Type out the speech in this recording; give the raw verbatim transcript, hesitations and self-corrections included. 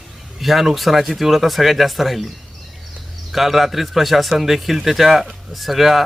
ह्या नुकसानाची तीव्रता सगळ्यात जास्त राहिली. काल रात्रीच प्रशासन देखील त्याच्या सगळ्या.